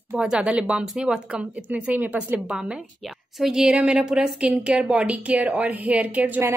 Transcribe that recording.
बहुत ज़्यादा lip balms नहीं, बहुत कम, इतने से ही मेरे पास लिप बाम है। या सो ये रहा मेरा पूरा skin care, body care और हेयर केयर जो मैंने।